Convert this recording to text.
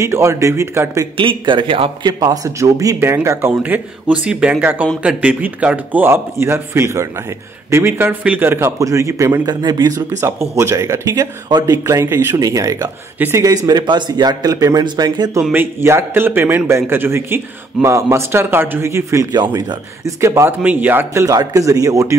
और debit card पे click करके आपके पास जो भी बैंक अकाउंट है उसी बैंक अकाउंट का डेबिट कार्ड को आप इधर फिल करना है। Debit card fill करके आपको जो है कि पेमेंट करना है 20 रुपीस आपको हो जाएगा, ठीक है, और डिक्लाइन का इशू नहीं आएगा। जैसे गाइस मेरे पास Airtel payments bank है तो मैं Airtel payment bank का जो है कि मास्टर कार्ड जो है कि फिल किया हूं इधर। इसके बाद मैं एयरटेल कार्ड के जरिए OTP।